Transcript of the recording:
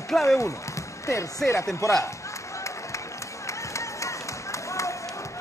Clave 1, tercera temporada.